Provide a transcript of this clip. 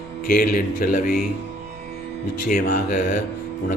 கேள் என் செல்லமே, நிச்சயமாக உனக்கு.